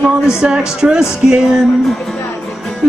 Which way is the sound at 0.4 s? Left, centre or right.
Centre.